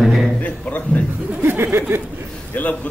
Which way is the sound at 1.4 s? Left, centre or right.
Right.